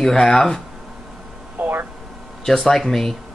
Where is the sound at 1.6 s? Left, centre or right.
Right.